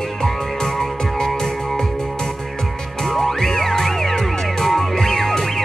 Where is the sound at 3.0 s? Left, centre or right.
Centre.